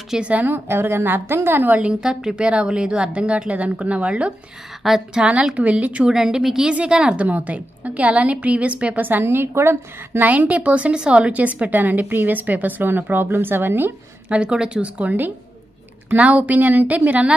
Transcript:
చేశాను. ఎవరికైనా అర్థం కాని వాళ్ళు, ఇంకా ప్రిపేర్ అవ్వలేదు, అర్థం కావట్లేదు అనుకున్న వాళ్ళు ఆ ఛానల్కి వెళ్ళి చూడండి, మీకు ఈజీగానే అర్థమవుతాయి. ఓకే, అలానే ప్రీవియస్ పేపర్స్ అన్నీ కూడా 90% సాల్వ్ చేసి పెట్టానండి. ప్రీవియస్ పేపర్స్లో ఉన్న ప్రాబ్లమ్స్ అవన్నీ, అవి కూడా చూసుకోండి. నా ఒపీనియన్ అంటే మీరు అన్న.